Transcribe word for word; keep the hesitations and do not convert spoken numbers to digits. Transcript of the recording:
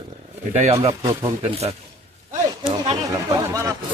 এটাই আমরা প্রথম টেন্ডার গ্রাম পঞ্চায়েত।